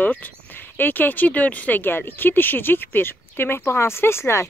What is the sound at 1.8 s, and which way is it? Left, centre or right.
Speech, left.